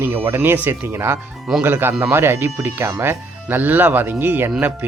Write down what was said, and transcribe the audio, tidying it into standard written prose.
நீங்கள் உடனே சேர்த்திங்கன்னா உங்களுக்கு அந்த மாதிரி அடி பிடிக்காமல் நல்லா வதங்கி எண்ணெய்.